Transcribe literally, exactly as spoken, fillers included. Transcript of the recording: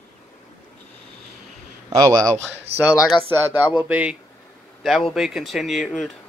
Oh well. So like I said, that will be that will be continued.